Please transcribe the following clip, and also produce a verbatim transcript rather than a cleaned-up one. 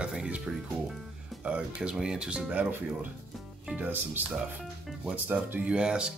I think he's pretty cool because uh, when he enters the battlefield, he does some stuff. What stuff do you ask?